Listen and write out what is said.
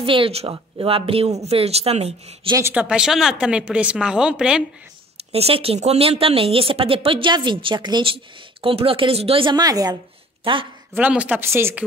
Verde, ó. Eu abri o verde também. Gente, tô apaixonada também por esse marrom prêmio. Esse aqui, encomenda também. Esse é pra depois do dia 20. A cliente comprou aqueles dois amarelos, tá? Vou lá mostrar pra vocês que.